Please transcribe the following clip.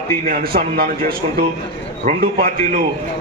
పార్టీని అనుసంధానం చేసుకుంటూ రెండు పార్టీలు.